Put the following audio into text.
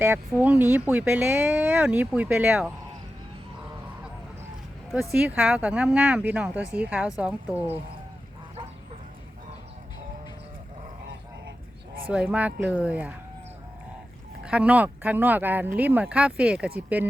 ตกฝูงหนีปุ๋ยไปแล้วหนีปุ๋ยไปแล้ว ตัวสีขาวกับงามๆพี่น้องตัวสีขาวสองตัว สวยมากเลยอ่ะ ข้างนอกอันริมคาเฟ่ก็สิเป็น